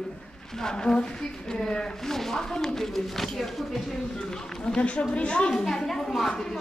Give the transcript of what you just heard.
Вот. Ну, а кому дивитися? Ще копія. Ну так что пришили? Інформації.